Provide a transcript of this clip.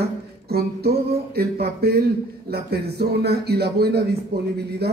Con todo el papel, la persona y la buena disponibilidad.